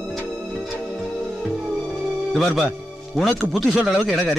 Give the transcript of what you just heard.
இது பாருப்பா, உனக்கு புத்தி சொல்ற அளவுக்கு எனக்கு.